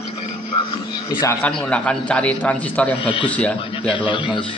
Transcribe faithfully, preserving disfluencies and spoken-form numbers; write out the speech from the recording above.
Usahakan menggunakan cari transistor yang bagus ya, biar low noise.